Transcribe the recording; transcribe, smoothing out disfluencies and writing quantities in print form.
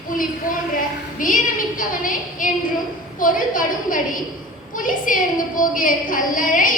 புலி போன்ற வீரமிக்கவனே என்றும் பொருள்படும்படி புலி சேர்ந்து போகிய கல்லழை.